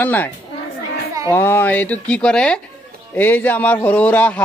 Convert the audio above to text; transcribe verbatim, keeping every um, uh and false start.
নাই? অঁ, এইটো কি কৰে? এই যে আমাৰ সৰু সুৰা।